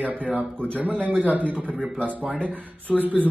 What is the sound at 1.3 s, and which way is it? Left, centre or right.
Speech, right.